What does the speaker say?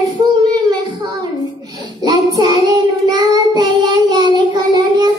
Perfume mejor. La echaré en una botella y haré colonia.